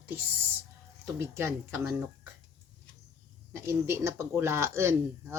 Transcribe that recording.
Tis, tubigan ka manok nga indi na pag-ulaun.